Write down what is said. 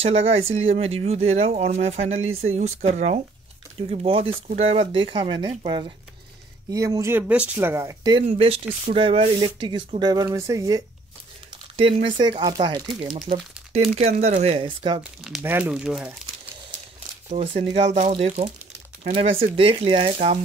अच्छा लगा, इसीलिए मैं रिव्यू दे रहा हूँ और मैं फाइनली इसे यूज़ कर रहा हूँ, क्योंकि बहुत स्क्रू ड्राइवर देखा मैंने, पर ये मुझे बेस्ट लगा। 10 best screw driver electric screw driver में से ये 10 में से एक आता है, ठीक है, मतलब 10 के अंदर है इसका वैल्यू जो है। तो इसे निकालता हूँ, देखो मैंने वैसे देख लिया है काम।